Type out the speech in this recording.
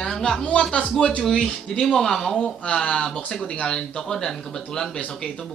Nggak muat tas gue cuy. Jadi mau nggak mau boxnya gue tinggalin di toko, dan kebetulan besoknya itu.